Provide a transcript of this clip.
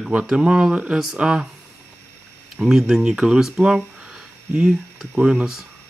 Гватемала СА. Мідний нікелевий сплав. І такий у нас.